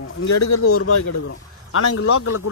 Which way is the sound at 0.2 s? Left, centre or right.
Left.